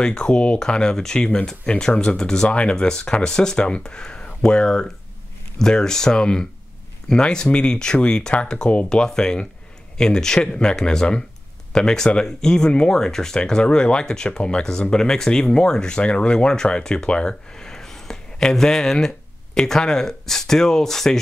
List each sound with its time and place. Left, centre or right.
0.0 s speech: centre